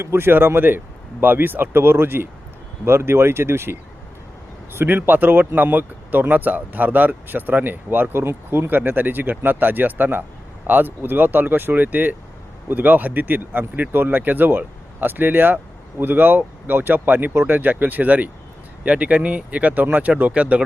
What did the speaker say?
जयसिंगपूर शहरामध्ये 22 ऑक्टोबर रोजी भर दिवाळीच्या दिवशी सुनील पात्रवट नामक तरुणाचा धारदार शस्त्राने वार करून खून करण्यात आल्याची घटना ताजी असताना आज उदगाव तालुका शिरोळ येथे उदगाव हद्दीतील अंकली टोल नाक्याजवळ असलेल्या उदगाव गावच्या पाणी पुरवठ्या जॅकवेल शेजारी या ठिकाणी एका तरुणाच्या डोक्यात दगड.